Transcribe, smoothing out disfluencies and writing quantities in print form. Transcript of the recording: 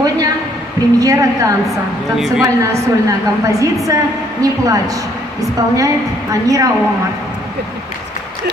Сегодня премьера танца. Танцевальная сольная композиция «Не плачь» исполняет Амира Омар.